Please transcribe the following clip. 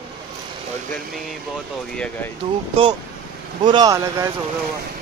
और गर्मी बहुत हो गई है गाइस, धूप तो बुरा हाल है गाइस हो गया हुआ।